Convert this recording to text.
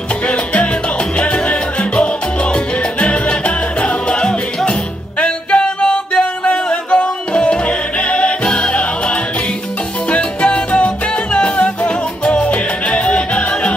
Que el que no tiene de Congo, tiene de Carabalí. El que no tiene de Congo, tiene de Carabalí. El que no tiene de Congo, tiene de Carabalí.